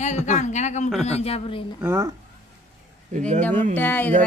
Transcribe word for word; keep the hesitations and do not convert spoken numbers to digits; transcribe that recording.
எனக்கு காணும் கணக்க முட்டை நான் சாப்பிட்றேன். ஆ. இந்த முட்டை இது.